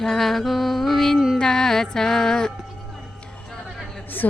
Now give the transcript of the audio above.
गोविंदाचा.